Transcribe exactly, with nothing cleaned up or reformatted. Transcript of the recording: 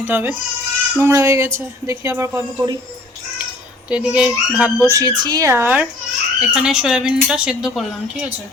নিতে হবে, নোংরা হয়ে গেছে, দেখি আবার কবে করি। তো এদিকে ভাত বসিয়েছি আর এখানে সয়াবিনটা সেদ্ধ করলাম, ঠিক আছে।